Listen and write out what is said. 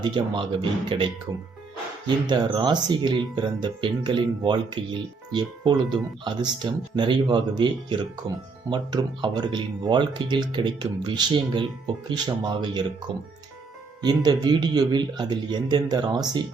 அதிகமாகவே கிடைக்கும். இந்த ராசிகளில் பிறந்த பெண்களின் வாழ்க்கையில் எப்பொழுதும் அதிர்ஷ்டம் நிறைவாகவே இருக்கும் மற்றும் அவர்களின் வாழ்க்கையில் கிடைக்கும் விஷயங்கள் பொக்கிஷமாக இருக்கும். இந்த வீடியோவில் அதில் எந்தெந்த ராசி